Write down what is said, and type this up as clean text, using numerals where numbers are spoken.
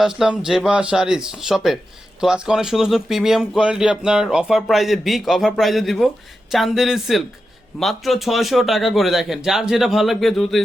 আসলাম জেবা শাড়ি শপে। তো আজকে অনেক সুন্দর সুন্দর প্রিমিয়াম কোয়ালিটি আপনার অফার প্রাইজে, বিগ অফার প্রাইজে দিব। চান্দেরি সিল্ক মাত্র 600 টাকা করে। দেখেন, যার যেটা ভালো লাগবে দ্রুত।